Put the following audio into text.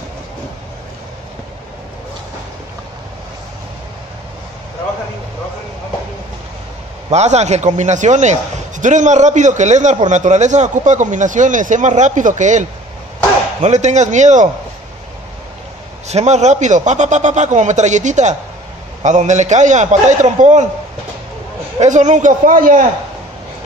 Trabaja arriba, trabaja arriba, vamos arriba. Vas, Ángel, combinaciones. Si tú eres más rápido que Lesnar por naturaleza, ocupa combinaciones. Sé más rápido que él. No le tengas miedo. Sé más rápido. Pa, pa, pa, pa, pa, como metralletita. A donde le caiga, patada y trompón. Eso nunca falla.